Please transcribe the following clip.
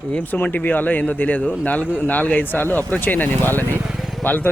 ఏం సుమన్ టీవీ వాళ్ళు ఏందో తెలియదు. 4-5 సార్లు అప్రోచ్ అయినా నేను వాళ్ళతో.